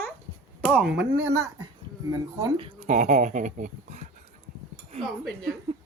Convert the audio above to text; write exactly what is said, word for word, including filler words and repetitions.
ต้องมันเนี่ยนะเหมือนคน อ๋อ ลองเป็นยัง